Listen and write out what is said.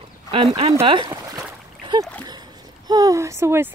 Amber. Oh, it's always